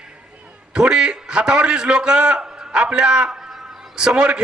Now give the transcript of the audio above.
थोडी हातावरलीच लोक आपल्या समोर.